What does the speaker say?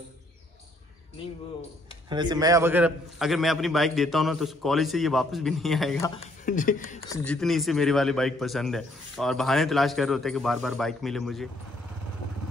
नहीं वो वैसे मैं अब अगर मैं अपनी बाइक देता हूँ ना तो कॉलेज से ये वापस भी नहीं आएगा, जितनी इसे मेरी वाली बाइक पसंद है। और बहाने तलाश कर रहे होते हैं कि बार बार बाइक मिले मुझे।